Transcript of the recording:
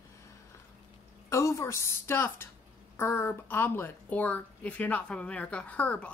Overstuffed herb omelet, or if you're not from America, herb